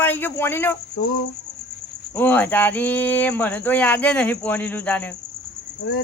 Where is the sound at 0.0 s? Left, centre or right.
Centre.